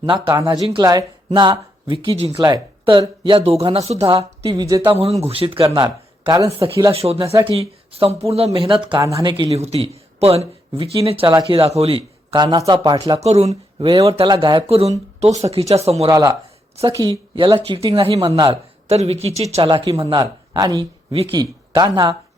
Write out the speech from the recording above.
ना कान्हा जिंकलाय ना विकी जिंकलाय, तर या दोघांना सुद्धा ती विजेता म्हणून घोषित करणार, कारण सखीला शोधण्यासाठी संपूर्ण मेहनत कान्हाने केली होती, पण विकीने चलाखी दाखवली. कान्हाचा पाठलाग करून वेळेवर त्याला गायब करून तो सखीच्या समोर आला. सखी याला चिटिंग नाही म्हणणार, तर विकीची चलाखी म्हणणार आणि विकी कान्हा.